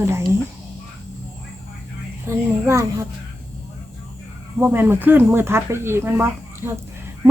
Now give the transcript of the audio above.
ใด ฝันหมู่บ้านครับ บ่แม่นมื้อคืนมื้อถัดไปอีกแม่นบ่ ครับ